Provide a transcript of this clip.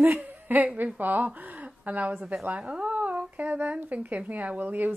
it before, and I was a bit like, oh, okay then, thinking, yeah, we'll use